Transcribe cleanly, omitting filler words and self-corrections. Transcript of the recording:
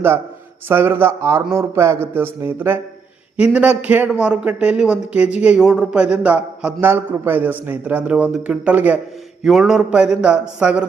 1600 ರೂಪಾಯಿ ಆಗುತ್ತೆ ಸ್ನೇಹಿತರೆ. ಇಂದಿನ ಖೇಡ್ ಮಾರುಕಟ್ಟೆಯಲ್ಲಿ ಒಂದು ಕೆಜಿಗೆ 7 ರೂಪಾಯಿದಿಂದ 14 ರೂಪಾಯಿ ಇದೆ ಸ್ನೇಹಿತರೆ. ಅಂದರೆ ಒಂದು ಕ್ವಿಂಟಲ್ಗೆ 700 ರೂಪಾಯಿದಿಂದ ಸಾವಿರದ.